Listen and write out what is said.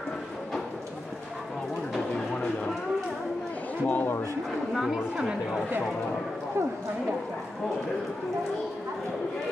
Well, I wanted to do one of the smaller tours, but they all sold out.